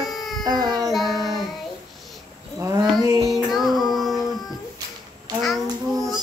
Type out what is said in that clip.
Alay, Panginoon, ang.